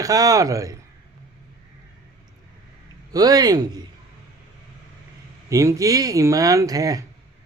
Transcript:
নাখাৱ তই? ঐ নিমকি, নিমকি, ইমান ঠেহ।